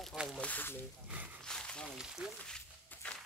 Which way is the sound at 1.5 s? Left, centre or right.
Centre.